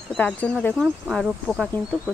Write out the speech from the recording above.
তো তার জন্য দেখুন রোগ পোকা কিন্তু।